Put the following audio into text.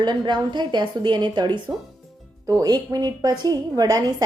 Golden brown થાય ત્યાં સુધી એને તળીશું. તો 1 મિનિટ પછી વડાની